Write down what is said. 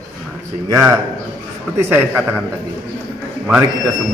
Nah, sehingga seperti saya katakan tadi, mari kita semua.